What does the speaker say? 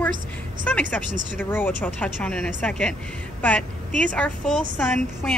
Course, some exceptions to the rule, which I'll touch on in a second, but these are full sun plants.